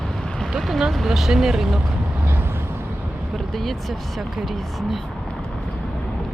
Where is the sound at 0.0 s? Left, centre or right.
Centre.